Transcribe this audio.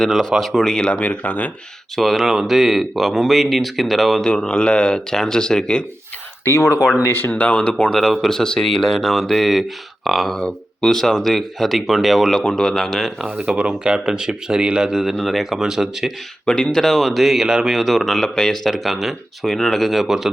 நல்ல fast bowling எல்லாமே இருக்காங்க. ஸோ அதனால் வந்து மும்பை இந்தியன்ஸ்க்கு இந்த தடவை வந்து ஒரு நல்ல சான்சஸ் இருக்குது. டீமோட கோஆர்டினேஷன் தான் வந்து போன தடவை பெருசாக சரியில்லை. ஏன்னா வந்து புதுசாக வந்து ஹர்திக் பாண்டியாவை உள்ளே கொண்டு வந்தாங்க. அதுக்கப்புறம் கேப்டன்ஷிப் சரியில்லை, அது இதுன்னு நிறையா கமெண்ட்ஸ் வந்துச்சு. பட் இந்த தடவை வந்து எல்லாருமே வந்து ஒரு நல்ல பிளேயர்ஸ் தான் இருக்காங்க. ஸோ என்ன நடக்குதுங்க பொறுத்து.